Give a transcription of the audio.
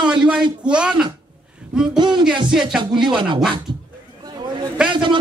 Waliwahi kuona mbunge asiyechaguliwa na watu. Pesa.